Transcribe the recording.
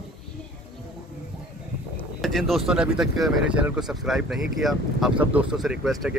जिन दोस्तों ने अभी तक मेरे चैनल को सब्सक्राइब नहीं किया, आप सब दोस्तों से रिक्वेस्ट है कि।